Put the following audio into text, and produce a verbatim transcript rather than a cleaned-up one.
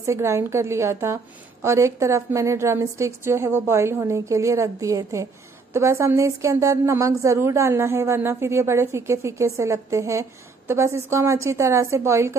से ग्राइंड कर लिया था और एक तरफ मैंने ड्रम स्टिक्स जो है वो बॉईल होने के लिए रख दिए थे। तो बस हमने इसके अंदर नमक ज़रूर डालना है, वरना फिर ये बड़े फीके फीके से लगते हैं। तो बस इसको हम अच्छी तरह से बॉईल कर।